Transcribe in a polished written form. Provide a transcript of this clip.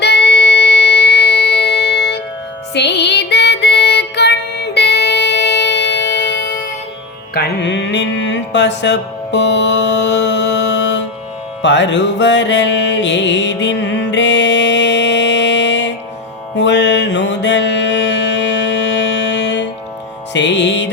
செய்தது கண்டு. கண்ணின் பசப்போ பருவரல் எய்தின்றே உள்நுதல் செய்த.